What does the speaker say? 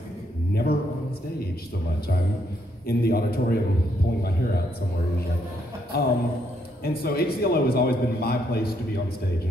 Never on stage so much. I'm in the auditorium pulling my hair out somewhere usually. And so HCLO has always been my place to be on stage.